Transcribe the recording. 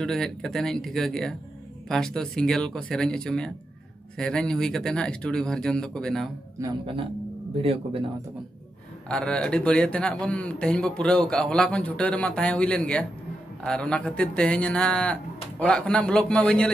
ᱥᱴᱩᱰᱤᱭᱳ ᱦᱮᱡ ᱠᱟᱛᱮ ᱱᱟᱦᱟᱜ ᱤᱧ ᱴᱷᱤᱠᱟᱹ ᱠᱮᱜᱼᱟ, ᱯᱷᱟᱥᱴ ᱫᱚ ᱥᱤᱝᱜᱮᱞ ᱠᱚ ᱥᱮᱨᱮᱧ ᱦᱚᱪᱚ ᱢᱮᱭᱟ, ᱥᱮᱨᱮᱧ ᱦᱩᱭ ᱠᱟᱛᱮ ᱱᱟᱦᱟᱜ ᱥᱴᱩᱰᱤᱭᱳ ᱵᱷᱟᱨᱡᱚᱱ ᱫᱚᱠᱚ ᱵᱮᱱᱟᱣᱟ, ᱚᱱᱮ ᱚᱱᱠᱟ ᱱᱟᱦᱟᱜ ᱵᱷᱤᱰᱤᱭᱳ ᱠᱚ ᱵᱮᱱᱟᱣᱟ ᱛᱟᱵᱚᱱ᱾ ᱟᱨ ᱟᱹᱰᱤ ᱵᱟᱹᱲᱤᱭᱟᱹ ᱛᱮ ᱱᱟᱦᱟᱜ ᱵᱚᱱ ᱛᱮᱦᱮᱧ ᱵᱚ ᱯᱩᱨᱟᱹᱣ ᱠᱟᱜᱼᱟ᱾ ᱦᱚᱞᱟ ᱠᱷᱚᱱ ᱪᱷᱩᱴᱟᱹᱣ ᱨᱮᱢᱟ ᱛᱟᱦᱮᱸ ᱦᱩᱭ ᱞᱮᱱ ᱜᱮᱭᱟ, ᱟᱨ ᱚᱱᱟ ᱠᱷᱟᱹᱛᱤᱨ ᱛᱮᱦᱮᱧ ᱱᱟᱦᱟᱜ ᱚᱲᱟᱜ ᱠᱷᱚᱱᱟᱜ ᱵᱞᱚᱜ ᱢᱟ ᱵᱟᱹᱧ ᱧᱮᱞ᱾